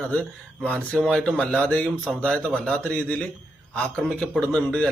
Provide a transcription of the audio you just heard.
അത് മാനസികമായിട്ടും അല്ലാതെയും സമുദായത്തെ വല്ലാത്ത രീതിയിൽ ആക്രമിക്കപ്പെടുന്നുണ്ട്.